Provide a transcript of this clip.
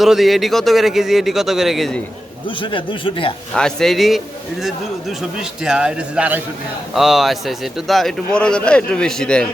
দরদি, এডি কত করে কেজি? এডি কত করে কেজি? 200 টাকা, 200 টাকা। আচ্ছা, এডি? এটা 220 টাকা, এটা 250 টাকা। ও আচ্ছা আচ্ছা, একটু বড় যেটা একটু বেশি দেন।